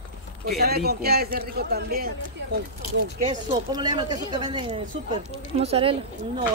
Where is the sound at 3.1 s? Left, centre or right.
Centre.